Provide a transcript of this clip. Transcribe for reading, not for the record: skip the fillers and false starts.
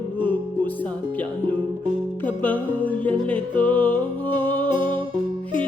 ကိုစာပြနု ဖလဘယလဲသို ခီ